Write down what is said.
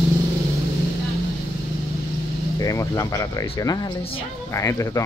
Tenemos lámparas tradicionales. La gente se toma.